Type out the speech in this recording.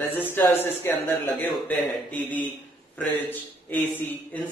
Resistors इसके अंदर लगे होते हैं, TV, fridge, AC, इन।